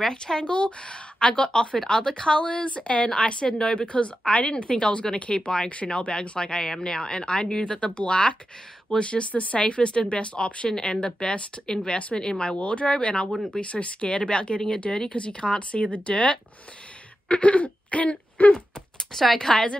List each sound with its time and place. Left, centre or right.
0.0 s speech: left
3.7 s speech: left
4.6 s speech: left
4.9 s speech: left
9.3 s speech: left
12.5 s speech: left
17.3 s throat clearing: left
19.3 s speech: left